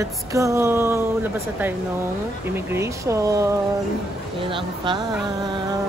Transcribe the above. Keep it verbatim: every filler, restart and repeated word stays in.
Let's go! Labas na tayo ng immigration. Ayan ang fam.